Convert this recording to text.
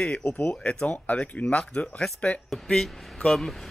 Et Oppo étant avec une marque de respect. P comme.